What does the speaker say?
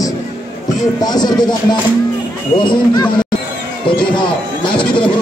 500 रुपए का इनाम वसीम की। तो जी हाँ, मैच की तरफ।